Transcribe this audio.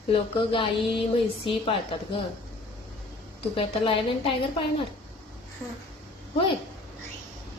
लोक गाई म्हैसी पाळतात ग, तू काय तर lion and tiger पाळणार? होय.